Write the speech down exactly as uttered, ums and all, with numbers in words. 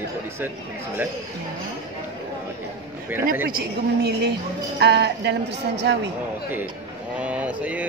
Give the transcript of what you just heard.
Port Dickson, Negeri Sembilan. Ya. Okey. Apa yang nak tanya? Kenapa Cikgu memilih uh, dalam tulisan Jawi? Oh, okey. Uh, saya.